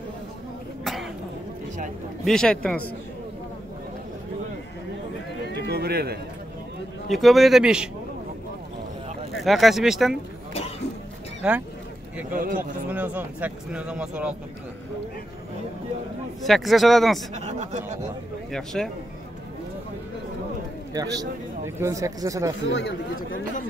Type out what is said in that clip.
5 aytdingiz. Ikkovi bir yerda. Ikkovi bir yerda 5. Ha, qaysi 5dan? Ha? Ikkovi 9 million so'm, 8 million so'mga so'ralib turibdi. 8ga so'radingiz. Yaxshi. Yaxshi. Ikkovini 8ga so'rabdi.